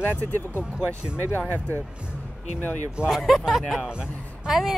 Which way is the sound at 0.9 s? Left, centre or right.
Left.